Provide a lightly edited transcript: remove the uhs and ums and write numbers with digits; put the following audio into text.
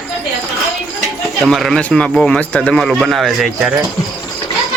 તમારા રમેશમાં બહુ મસ્ત દમાલું બનાવે છે અત્યારે.